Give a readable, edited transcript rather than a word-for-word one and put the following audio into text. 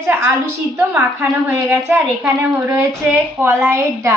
আলু সিদ্ধ মাখানো হয়ে গেছে, আর এখানে রয়েছে কলাইয়ের ডাল।